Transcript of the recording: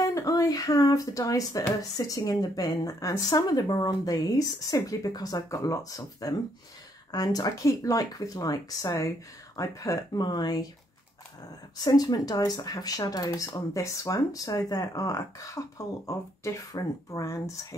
Then I have the dies that are sitting in the bin, and some of them are on these simply because I've got lots of them, and I keep like with like, so I put my sentiment dies that have shadows on this one. So there are a couple of different brands.